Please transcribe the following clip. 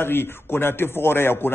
Konaté fɔxɔ ra ya,